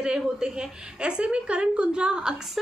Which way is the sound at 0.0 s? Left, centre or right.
Centre.